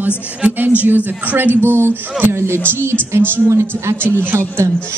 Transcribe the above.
The NGOs are credible, they're legit, and she wanted to actually help them.